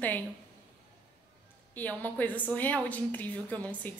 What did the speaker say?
Tenho. E é uma coisa surreal de incrível que eu não sei.